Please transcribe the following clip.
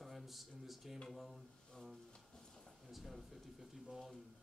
Times in this game alone, and it's kind of a 50-50 ball, and.